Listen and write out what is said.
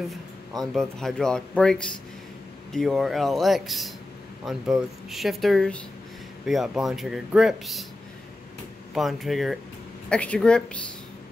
On both hydraulic brakes, Deore LX on both shifters. We got Bontrager grips, Bontrager extra grips.